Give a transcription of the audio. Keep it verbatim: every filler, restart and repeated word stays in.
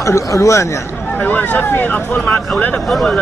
حلوان يعني. أيوه، شايف في الأطفال معاك، اولادك دول ولا؟